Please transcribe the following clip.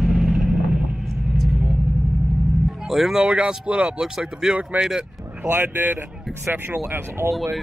That's cool. Well, even though we got split up, looks like the Buick made it. Clyde did exceptional as always.